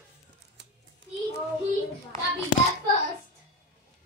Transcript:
He got me that first.